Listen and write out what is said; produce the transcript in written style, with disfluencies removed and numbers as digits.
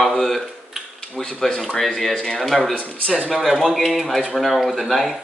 Childhood, we used to play some crazy ass games. I remember this. Says, remember that one game I used to run around with a knife?